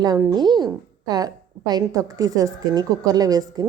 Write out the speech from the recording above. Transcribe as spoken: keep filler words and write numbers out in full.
పైన తొక్కు తీసేసుకుని కుక్కర్లో వేసుకుని.